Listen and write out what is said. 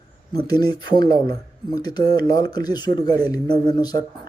मग तिने एक फोन लावला. मग तिथं लाल कलरची स्विफ्ट गाडी आली, 9960.